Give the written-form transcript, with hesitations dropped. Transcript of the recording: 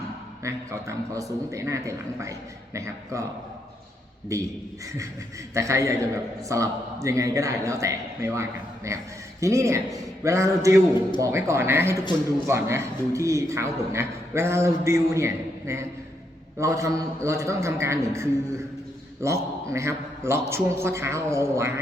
ำนะเข่าต่ำเข่าสูงเตะหน้าเตะหลังไปนะครับ ก็ ดี แต่ใครอยากจะแบบสลับยังไงก็ได้แล้วแต่ไม่ว่ากันนะครับ ทีนี้เนี่ยเวลาเรา drill บอกไว้ก่อนนะ ให้ทุกคนดูก่อนนะ ดูที่เท้าผมนะ เวลาเรา drill เนี่ยนะ เราจะต้องทำการหนึ่งคือ ล็อกนะครับ ล็อกช่วงข้อเท้าเอาไว้